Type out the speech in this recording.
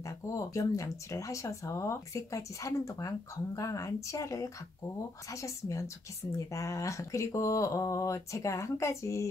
겸양치를 하셔서 100세까지 사는 동안 건강한 치아를 갖고 사셨으면 좋겠습니다. 그리고 제가 한 가지